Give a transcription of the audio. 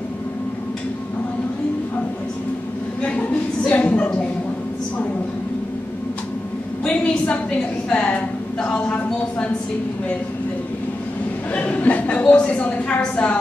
Am I lying? I'm always lying. This is the only holiday in the world. This is one I will have. Win me something at the fair that I'll have more fun sleeping with than you. The horses on the carousel.